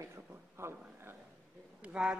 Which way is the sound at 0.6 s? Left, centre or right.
Right.